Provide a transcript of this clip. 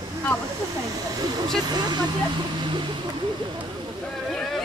A, вот это. Wszyscy już macie?